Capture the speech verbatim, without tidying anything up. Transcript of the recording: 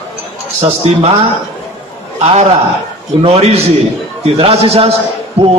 Σας τιμά, άρα γνωρίζει τη δράση σας που